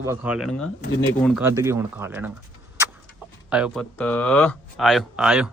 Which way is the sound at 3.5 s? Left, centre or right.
Centre.